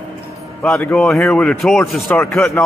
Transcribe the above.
About to go in here with a torch and start cutting